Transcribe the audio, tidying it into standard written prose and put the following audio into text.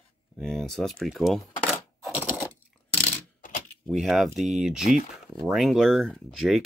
And so that's pretty cool. We have the Jeep Wrangler JK.